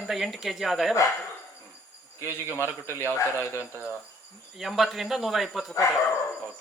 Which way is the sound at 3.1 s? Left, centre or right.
Left.